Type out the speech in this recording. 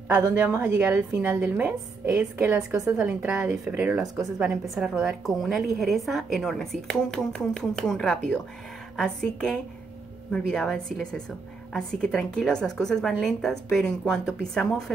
A dónde vamos a llegar al final del mes es que las cosas a la entrada de febrero, las cosas van a empezar a rodar con una ligereza enorme, así, fum, fum, fum, fum, fum, rápido. Así que me olvidaba decirles eso. Así que tranquilos, las cosas van lentas, pero en cuanto pisamos